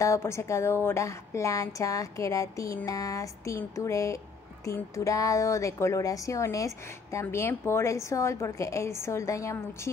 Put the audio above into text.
Por secadoras, planchas, queratinas, tinturado, decoloraciones, también por el sol, porque el sol daña muchísimo.